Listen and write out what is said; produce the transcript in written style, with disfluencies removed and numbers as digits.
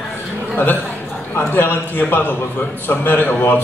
And Ellen K. Buddle, we've got some merit awards.